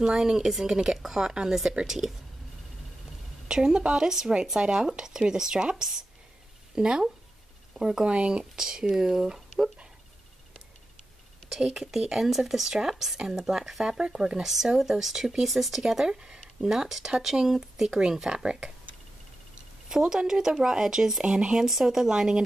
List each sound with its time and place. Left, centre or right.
0.0 s speech: centre
3.4 s a woman's voice: centre
11.7 s speech: centre
13.8 s a woman's voice: right
18.4 s a woman's voice: right
20.2 s speech: centre
21.5 s speech: centre